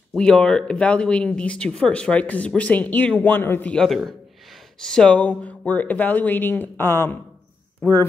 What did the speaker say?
We are evaluating these two first, right? Because we're saying either one or the other. So we're evaluating